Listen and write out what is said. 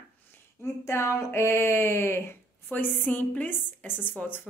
Então, foi simples, essas fotos.